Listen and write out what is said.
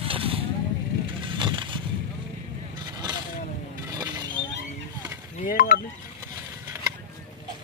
ఏ.